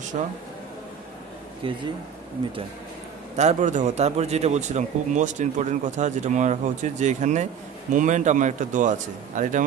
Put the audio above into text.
KG metre. তারপরে দেখো, তারপরে যেটা বলছিলাম, খুব মোস্ট ইম্পর্টেন্ট কথা যেটা মনে রাখা উচিত, যে এখানে মোমেন্ট আমার একটা দেওয়া আছে, আর এটা।